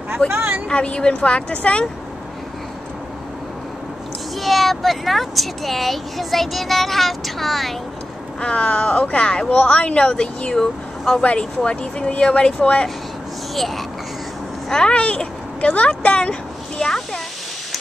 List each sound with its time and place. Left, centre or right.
0.3 s a woman's voice: right
0.7 s speech: left
4.4 s speech: centre
8.4 s speech: left
14.7 s a child's voice: centre
15.0 s speech: left
16.7 s a sound: centre